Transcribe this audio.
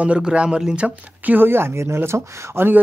15 ग्रामहरू लिन्छ। के हो यो हामी हेर्नेवाला छौँ। अनि।